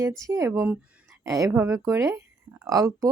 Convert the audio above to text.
দিয়েছি এবং এভাবে করে অল্প।